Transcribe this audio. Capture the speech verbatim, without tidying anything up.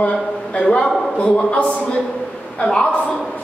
الواو، وهو أصل العطف.